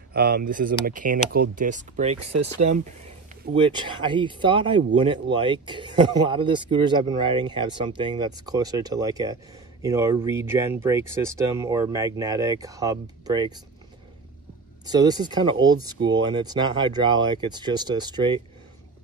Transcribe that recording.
This is a mechanical disc brake system, which I thought I wouldn't like. A lot of the scooters I've been riding have something that's closer to like a regen brake system or magnetic hub brakes. So this is kind of old school, and it's not hydraulic. It's just a straight